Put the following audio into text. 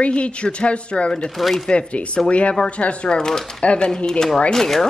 Preheat your toaster oven to 350. So we have our toaster oven heating right here.